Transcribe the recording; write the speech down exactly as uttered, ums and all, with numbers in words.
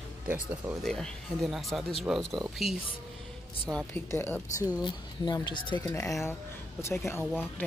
That stuff over there. And then I saw this rose gold piece, so I picked that up too. Now I'm just taking it out. We're taking a walk down.